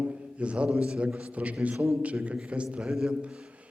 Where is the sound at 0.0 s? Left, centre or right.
Right.